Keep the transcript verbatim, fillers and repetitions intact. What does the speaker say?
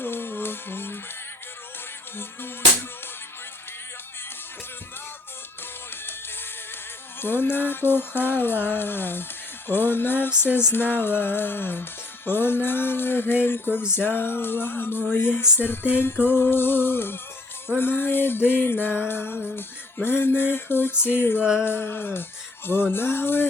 Вона кохала, вона все знала, вона легенько взяла моє серденько, вона єдина мене хотіла, вона.